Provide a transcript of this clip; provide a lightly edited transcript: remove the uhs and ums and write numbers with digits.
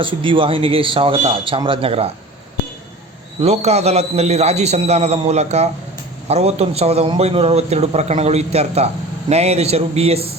ಸುದ್ದಿವಾಹಿನಿಗೆ ಸ್ವಾಗತ. ಚಾಮರಾಜನಗರ ಲೋಕ ಅದಾಲತ್ನಲ್ಲಿ ರಾಜಿ ಸಂಧಾನದ ಮೂಲಕ 61,962 ಪ್ರಕರಣಗಳು ಇತ್ಯರ್ಥ. ನ್ಯಾಯಾಧೀಶರು BS.